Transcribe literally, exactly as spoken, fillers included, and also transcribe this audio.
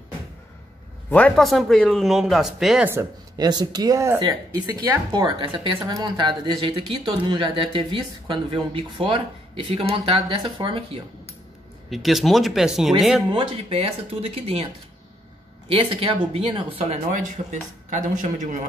Vai passando para ele o nome das peças. Essa aqui é... Certo, isso aqui é a porca. Essa peça vai montada desse jeito aqui, todo mundo já deve ter visto quando vê um bico fora. E fica montado dessa forma aqui, ó. E que esse monte de pecinha Com esse dentro? Monte de peça, tudo aqui dentro. Esse aqui é a bobina, o solenoide, cada um chama de um.